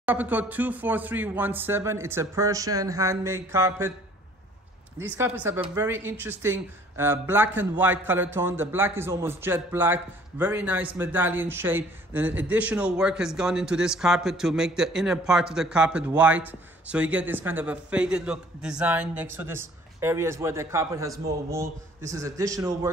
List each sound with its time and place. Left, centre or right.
0.0 s a man's voice: centre
4.9 s a man's voice: centre
22.1 s a man's voice: centre